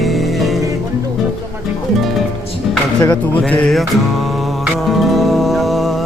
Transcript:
먼저 오셨어가지고. 제가 두 번째예요. 내리도록.